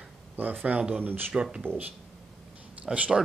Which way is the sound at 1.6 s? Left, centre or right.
Right.